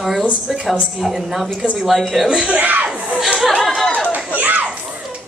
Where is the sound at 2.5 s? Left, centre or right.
Right.